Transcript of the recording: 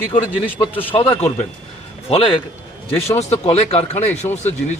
কি করে জিনিসপত্র সওদা করবেন? ফলে যে সমস্ত কলে কারখানায় এই সমস্ত জিনিস।